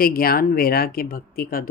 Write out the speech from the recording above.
ज्ञान वैराग्य भक्ति का।